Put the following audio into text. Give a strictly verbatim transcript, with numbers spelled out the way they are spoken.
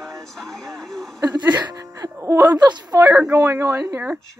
What's this fire going on here?